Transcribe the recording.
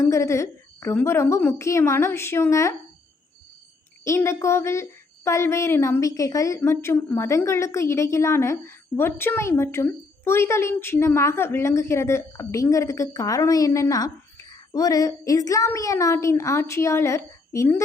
ங்கிறது ரொம்ப ரொம்ப முக்கியமான விஷயங்க. இந்த கோவில் பல்வேறு நம்பிக்கைகள் மற்றும் மதங்களுக்கு இடையிலான ஒற்றுமை மற்றும் புரிதலின் சின்னமாக விளங்குகிறது. அப்படிங்கிறதுக்கு காரணம் என்னன்னா, ஒரு இஸ்லாமிய நாட்டின் ஆட்சியாளர் இந்து.